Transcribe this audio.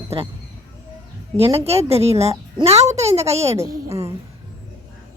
ஊற்றுறேன். எனக்கே தெரியல. நான் ஊற்றுறேன், இந்த கையை எடு. ஆ.